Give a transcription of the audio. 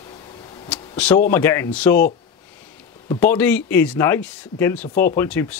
So what am I getting? So the body is nice. Again, it's a 4.2%.